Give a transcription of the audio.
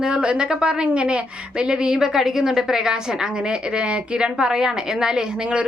എന്നൊക്കെ പറഞ്ഞ് ഇങ്ങനെ വലിയ വീമ്പൊക്കെ അടിക്കുന്നുണ്ട് പ്രകാശൻ. അങ്ങനെ കിരൺ പറയാണ്, എന്നാലേ നിങ്ങളൊരു